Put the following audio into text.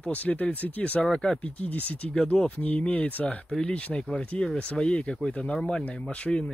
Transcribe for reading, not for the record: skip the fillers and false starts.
После 30, 40, 50 годов не имеется приличной квартиры, своей какой-то нормальной машины.